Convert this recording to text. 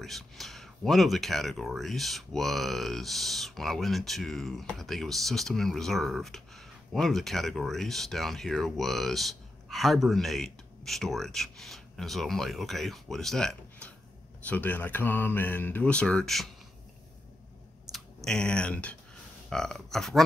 One of the categories was when I went into, I think it was System and Reserved. One of the categories down here was Hibernate storage. And so I'm like, okay, what is that? So then I come and do a search, and I've run